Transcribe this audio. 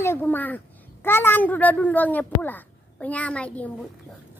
Aleykum. Kala annduɗo ɗum ɗon e Pulaar, o ñaamay ɗin mbuɗɗi.